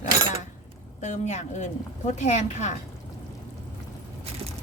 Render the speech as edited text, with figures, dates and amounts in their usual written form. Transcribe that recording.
เราจะเติมอย่างอื่นทดแทนค่ะ